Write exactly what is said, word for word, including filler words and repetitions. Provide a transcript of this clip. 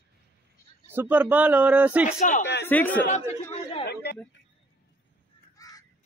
Super ball और six six.